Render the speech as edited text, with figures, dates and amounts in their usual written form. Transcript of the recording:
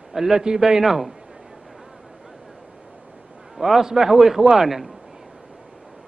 التي بينهم، وأصبحوا إخوانا.